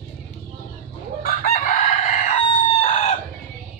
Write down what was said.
(no speech)